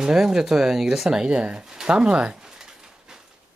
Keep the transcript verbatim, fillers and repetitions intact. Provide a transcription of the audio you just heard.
Nevím, kde to je, někde se najde. Tamhle.